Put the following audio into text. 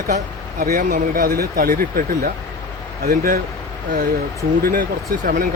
അറിയാം, നമ്മളുടെ അതിൽ തളിരിട്ടിട്ടില്ല. അതിന്റെ ചൂടിന് കുറച്ച് ശമനം.